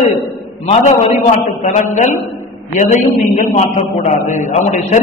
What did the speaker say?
மத வழிபாட்டு தலங்கள் எதையும் நீங்கள் மாற்றக்கூடாது. அவங்களுடைய.